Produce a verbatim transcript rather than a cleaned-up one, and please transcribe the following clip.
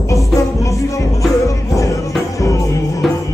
Остановите музыку.